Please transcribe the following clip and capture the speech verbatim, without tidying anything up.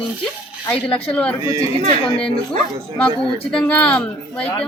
నుంచి ఐదు లక్షల వరకు చికిత్స పొందేందుకు మాకు ఉచితంగా వైద్యం.